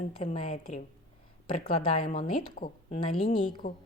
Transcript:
Прикладаємо нитку на лінійку.